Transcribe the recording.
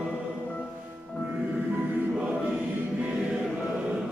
Über die Meere.